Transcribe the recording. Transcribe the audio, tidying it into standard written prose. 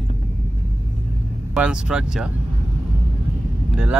One structure, the